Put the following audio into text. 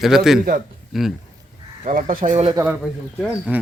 এটা তিন। কালারটা সাইওয়ালের কালার পাইছে, বুঝছেন?